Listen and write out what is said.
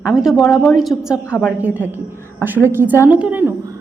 আমি তো বরাবরই চুপচাপ খাবার খেয়ে থাকি। আসলে কি জানো তো রেনু,